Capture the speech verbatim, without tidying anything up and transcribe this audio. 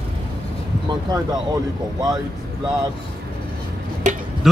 Mankind are all equal, white, black.